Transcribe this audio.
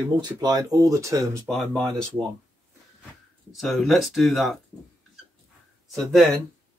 Multiplying all the terms by minus 1. So let's do that. So then